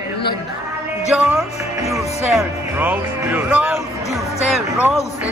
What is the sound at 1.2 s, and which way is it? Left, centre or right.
Speech, centre.